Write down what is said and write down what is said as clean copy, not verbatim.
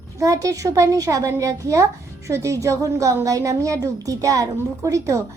ঘাটের সোপানে সাবান রাখিয়া সতীশ যখন গঙ্গায় নামিয়া ডুব দিতে আরম্ভ করিত,